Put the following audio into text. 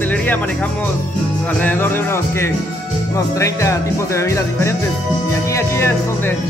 Hostelería manejamos alrededor de unos 30 tipos de bebidas diferentes. Y aquí es donde